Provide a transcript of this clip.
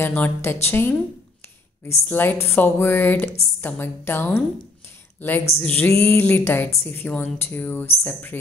Are not touching. We slide forward, stomach down, legs really tight. So if you want to separate.